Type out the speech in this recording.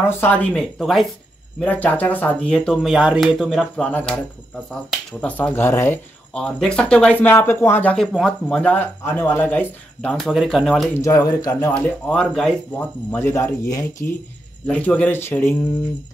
रहा हूँ शादी में। तो गाइस मेरा चाचा का शादी है, तो मैं यार ये तो मेरा पुराना घर है, छोटा सा घर है। और देख सकते हो गाइस मैं यहाँ पे वहाँ जाके बहुत मजा आने वाला है गाइस, डांस वगैरह करने वाले, एंजॉय वगैरह करने वाले। और गाइस बहुत मज़ेदार ये है कि लड़की वगैरह छेड़िंग।